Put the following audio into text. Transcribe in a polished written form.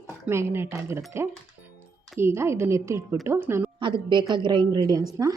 Magnate ಆಗಿರುತ್ತೆ. ಈಗ ಇದನ್ನು ಎತ್ತಿಟ್ಬಿಟ್ಟು ನಾನು ಅದಕ್ಕೆ ಬೇಕಾಗಿರೋ ಇಂಗ್ರೀಡಿಯೆಂಟ್ಸ್ನ.